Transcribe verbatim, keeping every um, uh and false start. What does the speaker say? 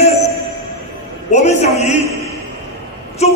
我们想赢。中。